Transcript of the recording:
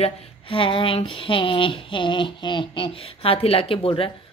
हैं हैं हैं हैं हैं, हाथ हिला के बोल रहा है।